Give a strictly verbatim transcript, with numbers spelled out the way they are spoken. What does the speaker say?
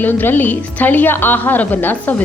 ರಲ್ಲಿ ಸ್ಥಳೀಯ ಆಹಾರವನ್ನ ಸವಿದರು.